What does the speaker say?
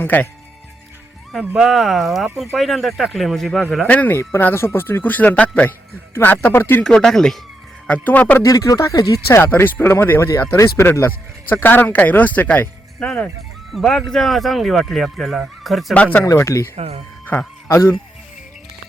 काय? आपण पहिल्यांदा टाकले म्हणजे बागला. नाही नाही नाही, पण आता सपोज तुम्ही कृषीधन टाकताय, तुम्ही आता परत 3 किलो टाकले आणि तुम्हाला परत 1.5 किलो टाकायची इच्छा आहे आता रेस पिरियडमध्ये, म्हणजे आता रेस पिरियडलाच, कारण काय, रहस्य काय? नाही नाही, बाग चांगली वाटली आपल्याला, खर्च कमी बाग चांगली वाटली. हा. हा, अजून?